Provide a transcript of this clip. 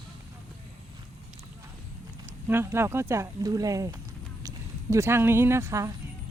เนาะเราก็จะดูแล อยู่ทางนี้นะคะ